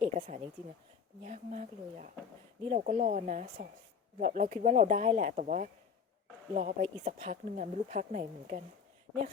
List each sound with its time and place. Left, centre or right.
0.0 s speech: right